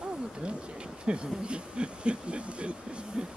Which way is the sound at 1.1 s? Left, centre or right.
Right.